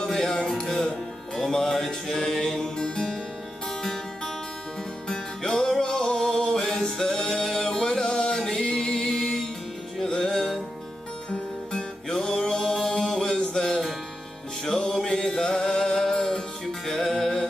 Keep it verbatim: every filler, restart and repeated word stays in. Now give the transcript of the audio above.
The anchor or my chain. You're always there when I need you there. You're always there to show me that you care.